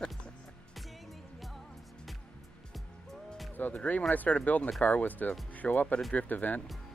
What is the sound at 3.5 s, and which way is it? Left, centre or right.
Speech, left.